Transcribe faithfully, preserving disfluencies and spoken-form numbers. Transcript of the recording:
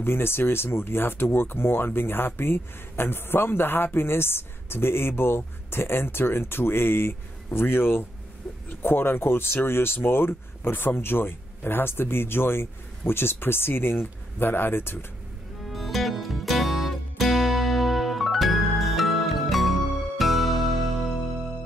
Be in a serious mood. You have to work more on being happy, and from the happiness to be able to enter into a real quote-unquote serious mode, but from joy. It has to be joy which is preceding that attitude.